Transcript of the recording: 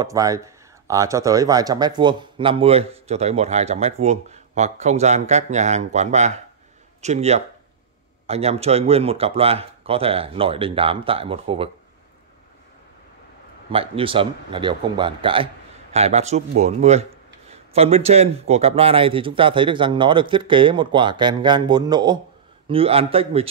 Vài cho tới vài trăm mét vuông, 50 cho tới 100-200 mét vuông, hoặc không gian các nhà hàng quán bar chuyên nghiệp. Anh em chơi nguyên một cặp loa có thể nổi đình đám tại một khu vực. Mạnh như sấm là điều không bàn cãi. Hai bát súp 40. Phần bên trên của cặp loa này thì chúng ta thấy được rằng nó được thiết kế một quả kèn gang 4 lỗ như Antec 19.